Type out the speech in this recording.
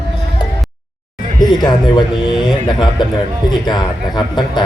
พิธีการในวันนี้นะครับดำเนินพิธีการนะครับตั้งแต่